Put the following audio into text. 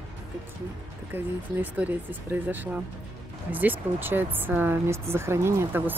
Такая удивительная история здесь произошла. А здесь, получается, место захоронения того